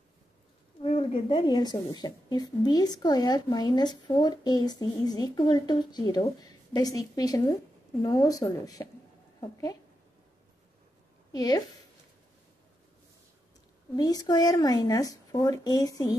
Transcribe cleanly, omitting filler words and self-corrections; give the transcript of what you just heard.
We will get the real solution. If b square minus 4ac is equal to 0, this equation will no solution. Okay. If b square minus 4ac